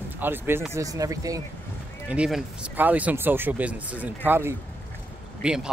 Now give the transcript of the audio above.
All these businesses and everything, and even probably some social businesses, and probably being